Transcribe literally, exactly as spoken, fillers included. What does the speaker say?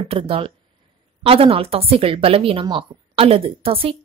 இருந்தால் அதனால் தசைகள் பலவீனமாகும் அல்லது தசை.